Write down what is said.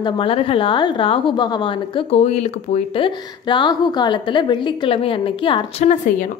அந்த மலர்களால் ராகு பகவானுக்கு கோயிலுக்கு போயிட்டு ராகு காலத்தில் வெள்ளிக்கிழமை அன்னைக்கு அர்ச்சனை செய்யணும்.